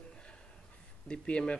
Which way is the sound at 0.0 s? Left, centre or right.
Left.